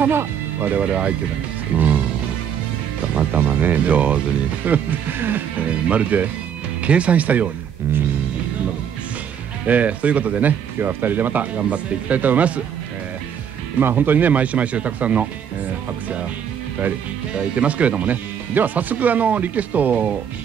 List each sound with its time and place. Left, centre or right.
0.0 s speech: right
3.2 s speech: right
9.7 s speech: right
10.8 s speech: right
13.7 s speech: right
17.6 s speech: right